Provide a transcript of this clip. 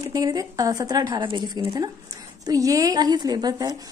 कितने गिने थे, 17-18 पेजेस गिने थे ना। तो ये ही सिलेबस है।